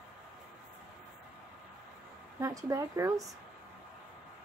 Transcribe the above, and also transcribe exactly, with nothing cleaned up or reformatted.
Not too bad, girls.